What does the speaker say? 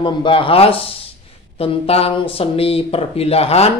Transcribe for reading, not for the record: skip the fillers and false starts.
Membahas tentang seni perbilahan.